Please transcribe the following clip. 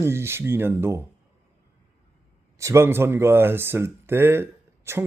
22년도 지방선거 했을 때.